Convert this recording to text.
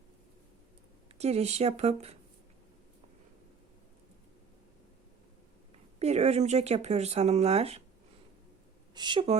Giriş yapıp bir örümcek yapıyoruz hanımlar. Şu boy.